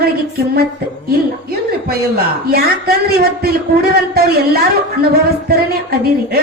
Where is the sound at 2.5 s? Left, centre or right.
Right.